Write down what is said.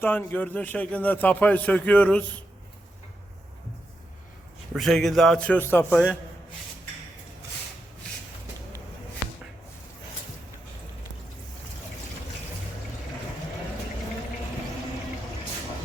Gördüğün şekilde tapayı söküyoruz. Bu şekilde açıyoruz tapayı.